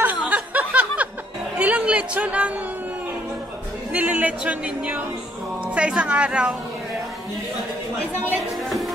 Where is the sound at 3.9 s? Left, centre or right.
Right.